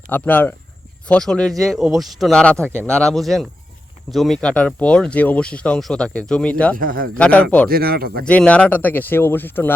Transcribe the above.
আপনার ফসলের যে অবশিষ্ট নাড়া থাকে, নাড়া বুঝেন? জমি কাটার পর যে অবশিষ্ট অংশ থাকে, জমিটা কাটার পর যে নাড়াটা থাকে, সে অবশিষ্ট।